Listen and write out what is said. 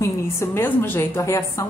No início, mesmo jeito, a reação.